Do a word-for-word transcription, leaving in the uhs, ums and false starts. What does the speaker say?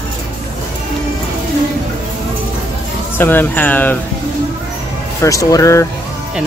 Some of them have First Order, and